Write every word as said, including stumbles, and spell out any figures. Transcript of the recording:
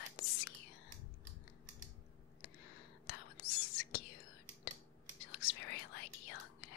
Let's see. That one's cute. She looks very like young.